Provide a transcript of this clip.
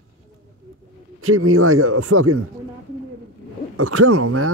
Treat me like a fucking criminal, man.